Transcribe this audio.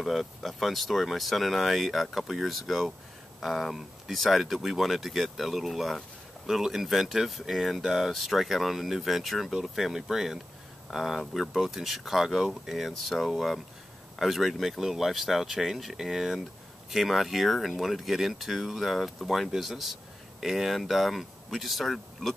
A fun story. My son and I, a couple years ago, decided that we wanted to get a little inventive and strike out on a new venture and build a family brand. We were both in Chicago, and so I was ready to make a little lifestyle change and came out here and wanted to get into the wine business. And we just started looking.